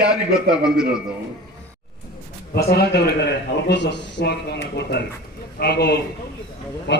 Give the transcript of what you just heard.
ಯಾರಿಗೆ ಗೊತ್ತಾ ಬಂದಿರೋದು? ಬಸವರಾಜ್ ಅವರಿದ್ದಾರೆ, ಅವ್ರಿಗೂ ಸ್ವಾಗತವನ್ನು ಕೊಡ್ತಾರೆ. ಹಾಗೂ.